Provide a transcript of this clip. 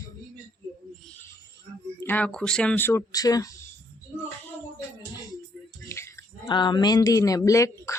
આ આખું same suit છે. આ મહેંદી ને બ્લેક.